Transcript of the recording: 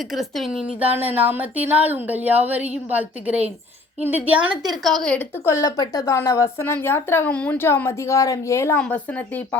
கிறிஸ்துவின் இனிதான நாமத்தினால் உங்கள் யாவரையும் வாழ்த்துகிறேன். இந்த தியானத்திற்காக எடுத்துக்கொள்ளப்பட்டதான வசனம் யாத்திராகமம் 3ஆம் அதிகாரம் 7ஆம் வசனத்தை.